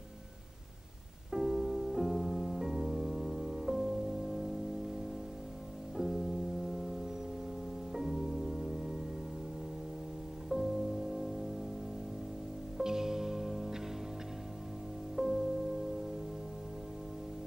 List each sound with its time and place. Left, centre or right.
1.3 s music: centre
5.9 s music: centre
10.5 s music: centre
12.7 s music: centre
15.1 s music: centre